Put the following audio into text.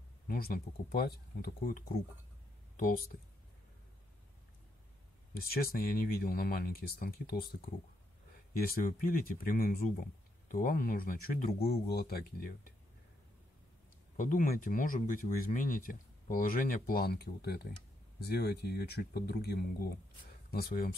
Нужно покупать вот такой вот круг толстый. Если честно, я не видел на маленькие станки толстый круг. Если вы пилите прямым зубом, то вам нужно чуть другой угол атаки делать. Подумайте, может быть, вы измените положение планки вот этой. Сделайте ее чуть под другим углом на своем.